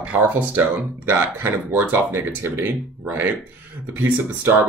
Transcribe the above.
Powerful stone that kind of wards off negativity, right? The piece of the star.